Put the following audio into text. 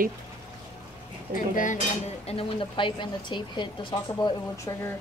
And then when the pipe and the tape hit the soccer ball, it will trigger.